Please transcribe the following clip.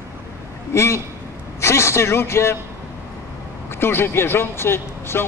I wszyscy ludzie, którzy wierzący, są.